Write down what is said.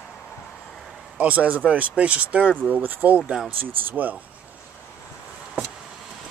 Also has a very spacious third row with fold-down seats as well.